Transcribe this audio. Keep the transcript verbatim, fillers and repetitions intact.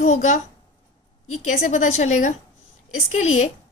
होगा, ये कैसे पता चलेगा? इसके लिए।